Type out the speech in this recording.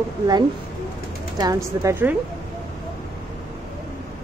Length down to the bedroom.